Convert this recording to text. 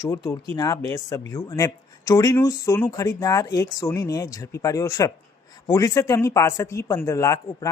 ચોર ટોળકીના બે સભ્યો અને ચોરીનું સોનું ખરીદનાર એક સોનીને ઝડપી પાડ્યો છે. પોલીસે તેમની પાસેથી 15 લાખ ઉપરાંત.